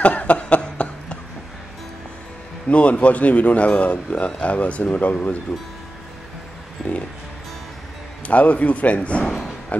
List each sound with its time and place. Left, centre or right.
0.0 s cough: left
2.7 s speech: left
8.3 s speech: left